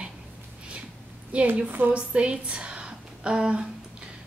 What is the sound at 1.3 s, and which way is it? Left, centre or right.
A woman's voice, right.